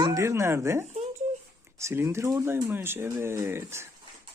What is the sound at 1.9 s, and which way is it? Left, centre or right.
Speech, right.